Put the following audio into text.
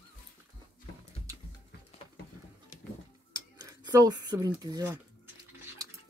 Соус Сабринки взяла.